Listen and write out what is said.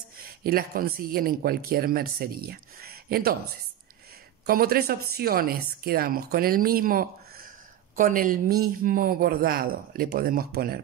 Y las consiguen en cualquier mercería. Entonces, como tres opciones quedamos con el mismo bordado. Le podemos poner.